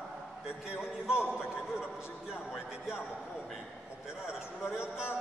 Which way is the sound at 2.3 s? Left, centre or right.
Centre.